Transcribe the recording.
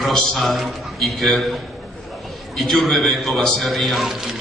Rosa, Iker, Iturbe beheko baserrian.